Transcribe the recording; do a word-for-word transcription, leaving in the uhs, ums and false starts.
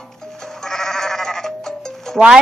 Why?